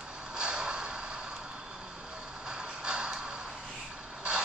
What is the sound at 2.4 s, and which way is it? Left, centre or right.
Music, centre.